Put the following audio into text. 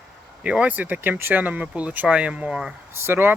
І ось і таким чином ми получаємо сироп.